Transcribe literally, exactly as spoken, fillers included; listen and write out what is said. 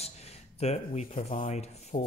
That we provide for.